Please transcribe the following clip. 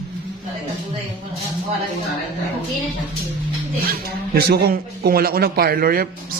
Diyos ko, kung wala ko nag-parlor,